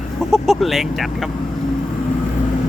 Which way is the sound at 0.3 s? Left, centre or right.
Centre.